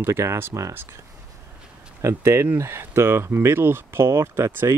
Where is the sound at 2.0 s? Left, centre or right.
Right.